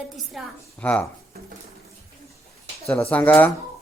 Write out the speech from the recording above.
तिसरा. हा, चला सांगा.